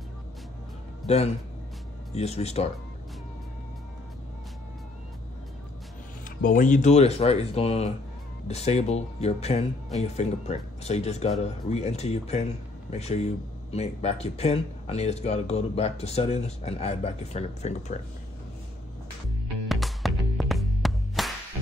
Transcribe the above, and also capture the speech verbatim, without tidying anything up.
Then you just restart. But when you do this, right, it's gonna disable your PIN and your fingerprint. So you just gotta re-enter your PIN, make sure you make back your PIN, and you just gotta go to back to settings and add back your fingerprint.